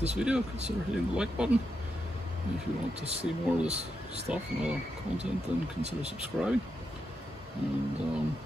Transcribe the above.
This video, consider hitting the like button. If you want to see more of this stuff and other content, then consider subscribing. And